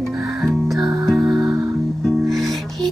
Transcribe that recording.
なと。